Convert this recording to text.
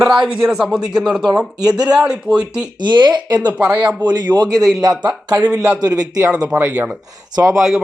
പിണറായി വിജയനെ സംബന്ധിക്കുന്നിടത്തോളം എതിരാളി പോയിട്ട് എ എന്ന് പറയാൻ പോലും യോഗ്യതയില്ലാത്ത കഴിവില്ലാത്ത ഒരു വ്യക്തിയാണെന്ന് പറയുകയാണ്. സ്വാഭാവികമായി.